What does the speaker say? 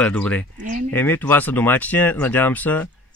Добре. Еми, това са доматите. Надявам се.